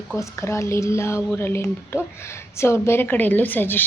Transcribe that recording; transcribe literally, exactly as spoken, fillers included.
ಅದಕ್ಕೋಸ್ಕರ ಅಲ್ಲಿ ಇಲ್ಲ ಊರಲ್ಲಿ ಅಂದ್ಬಿಟ್ಟು. ಸೊ ಅವ್ರು ಬೇರೆ ಕಡೆ ಎಲ್ಲೂ ಸಜೆಷನ್.